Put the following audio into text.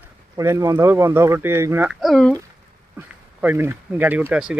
ପଳେଇନି ବନ୍ଧ ଉପରେ। ବନ୍ଧ ଉପରେ ଟିକେ ଏଇଗୁଣା କହିବିନି, ଗାଡ଼ି ଗୋଟେ ଆସି।